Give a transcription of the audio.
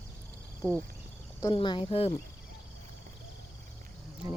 ปลูกต้นไม้เพิ่ม